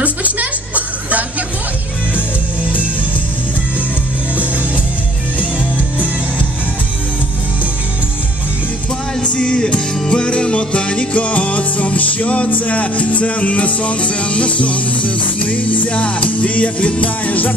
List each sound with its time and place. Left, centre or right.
0.0 s music: right
9.2 s music: left